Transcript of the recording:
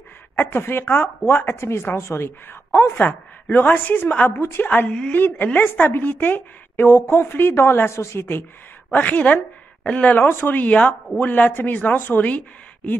التفرقة والتمييز العنصري. Enfin, le racisme aboutit à l'instabilité et au conflit dans la société. وأخيرا العنصرية ولا التمييز العنصري.